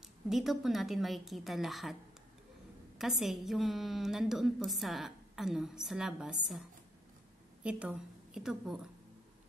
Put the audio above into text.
Dito po natin makikita lahat. Kasi yung nandoon po sa labas, ito po.